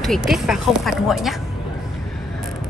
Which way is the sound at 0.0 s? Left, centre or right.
Centre.